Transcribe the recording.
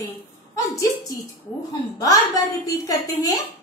और जिस चीज को हम बार बार रिपीट करते हैं।